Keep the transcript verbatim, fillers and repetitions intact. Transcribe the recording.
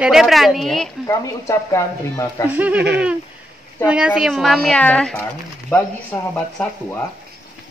Dede berani. Kami ucapkan terima kasih. Terima kasih, Mam ya. Datang bagi sahabat satwa.